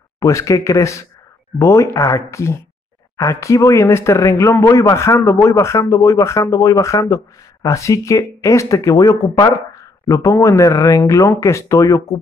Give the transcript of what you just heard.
Pues, ¿qué crees? Voy aquí. Aquí voy en este renglón, voy bajando, voy bajando, voy bajando, voy bajando. Así que este que voy a ocupar, lo pongo en el renglón que estoy ocupando.